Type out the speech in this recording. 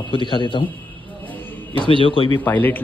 आपको दिखा देता हूँ। इसमें जो कोई भी पायलट।